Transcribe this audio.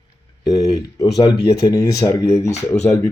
Özel bir yeteneğini sergilediyse, özel bir